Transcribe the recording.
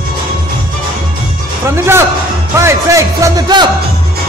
From the top. 5, 6, from the top.